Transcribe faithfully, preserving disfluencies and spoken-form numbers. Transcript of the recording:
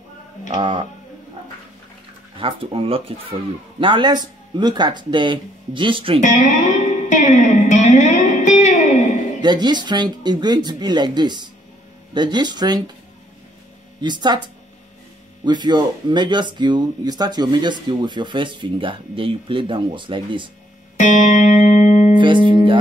Uh, I have to unlock it for you. Now let's look at the G string. The G string is going to be like this. The G string, you start with your major scale, you start your major scale with your first finger, then you play downwards like this. First finger.